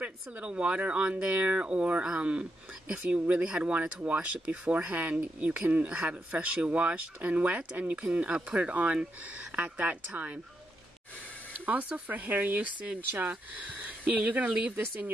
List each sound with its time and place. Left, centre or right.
0.0 s speech: right
0.5 s speech: right
3.0 s speech: right
3.3 s speech: right
3.9 s speech: right
5.7 s speech: right
11.6 s speech: right